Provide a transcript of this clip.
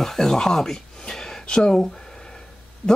as a hobby. So